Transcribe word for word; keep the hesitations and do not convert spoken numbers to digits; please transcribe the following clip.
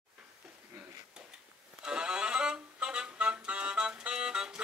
(no speech)